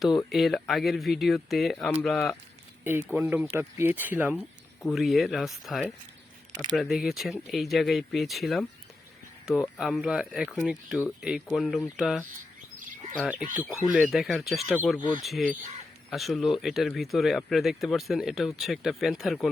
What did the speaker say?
তো এর আগের ভিডিওতে আমরা এই কন্ডোমটা পেয়েছিলাম কুড়িয়ে রাস্তায়, আপনারা দেখেছেন এই জায়গায় পেয়েছিলাম। তো আমরা এখন একটু এই কন্ডোমটা একটু খুলে দেখার চেষ্টা করব যে আসলে এটার ভিতরে আপনারা দেখতে পাচ্ছেন এটা হচ্ছে একটা প্যান্থার।